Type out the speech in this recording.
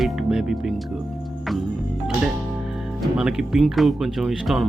Baby pink అంటే మనకి pink కొంచెం ఇష్టం.